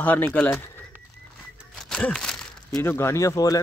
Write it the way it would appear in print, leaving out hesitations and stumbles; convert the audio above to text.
बाहर निकल है। ये जो गानिया फॉल है।